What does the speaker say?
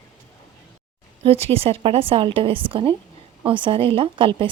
రుచికి సరిపడా సాల్ట్ వేసుకొని ఒకసారి ఇలా కలిపేసుకోవాలి.